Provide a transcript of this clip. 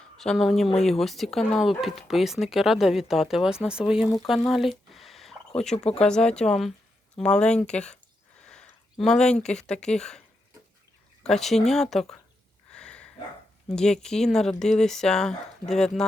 Шановні мої гості каналу, підписники, рада вітати вас на своєму каналі. Хочу показати вам маленьких, маленьких таких каченяток, які народилися 19.